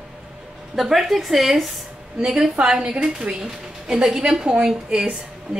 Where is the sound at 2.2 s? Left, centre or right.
Centre.